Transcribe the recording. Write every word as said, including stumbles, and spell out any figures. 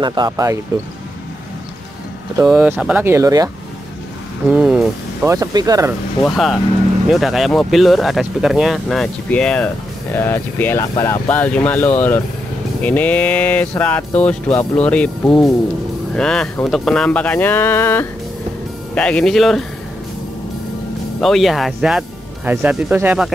Atau apa gitu. Terus apa lagi ya lur ya? Hmm, oh speaker. Wah, ini udah kayak mobil lur, ada speakernya. Nah, J B L ya, J B L abal-abal cuma lur. Ini seratus dua puluh ribu. Nah, untuk penampakannya kayak gini sih lur. Oh iya, hazard. Hazard itu saya pakai.